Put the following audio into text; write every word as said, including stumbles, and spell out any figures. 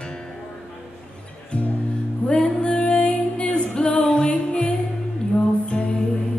When the rain is blowing in your face.